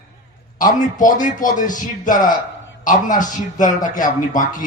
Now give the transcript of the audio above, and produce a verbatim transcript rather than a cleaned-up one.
আপনি পদে পদে শির দ্বারা আপনার শির দ্বারাটাকে আপনি বাঁকিয়ে।